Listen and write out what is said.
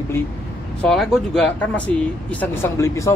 Beli. Soalnya gue juga kan masih iseng-iseng beli pisau.